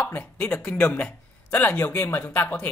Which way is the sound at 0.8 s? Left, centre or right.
Centre.